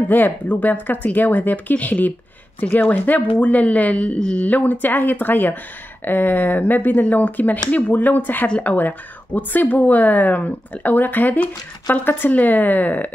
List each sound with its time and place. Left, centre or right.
0.1 s speech: left